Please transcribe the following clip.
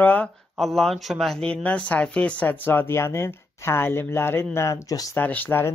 Allahın köməkliyindən Səhifə Səccadiyyənin təlimləri ilə, göstərişləri.